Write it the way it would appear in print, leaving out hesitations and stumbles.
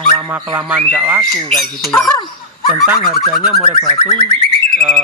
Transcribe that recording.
Lama kelamaan nggak laku kayak gitu ya. Tentang harganya murai batu.